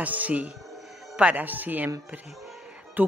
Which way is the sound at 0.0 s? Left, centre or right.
Right.